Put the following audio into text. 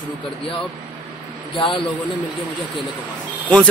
शुरू कर दिया और 11 लोगों ने मिलकर मुझे अकेले को मारा। कौन से?